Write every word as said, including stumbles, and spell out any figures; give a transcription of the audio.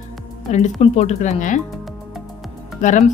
ரெண்டு ஸ்பூன் போட்டிருக்கிறேங்க. கரம்.